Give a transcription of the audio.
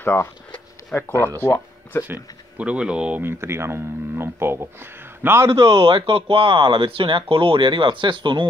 Eccola Bello, qua. Sì. Pure quello mi intriga non poco. Naruto, eccolo qua, la versione a colori arriva al sesto numero.